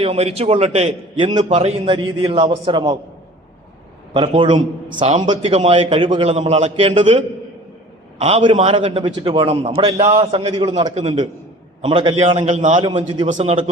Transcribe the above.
മരിച്ചു കൊള്ളട്ടെ എന്ന് പറയുന്ന രീതിയിലുള്ള അവസരമാകും. പലപ്പോഴും സാമ്പത്തികമായ കഴിവുകളെ നമ്മൾ അളക്കേണ്ടത് ആ ഒരു മാനദണ്ഡം വെച്ചിട്ട് വേണം. നമ്മുടെ എല്ലാ സംഗതികളും നടക്കുന്നുണ്ട്. നമ്മുടെ കല്യാണങ്ങൾ 4-5 ദിവസം നടക്കുന്നു.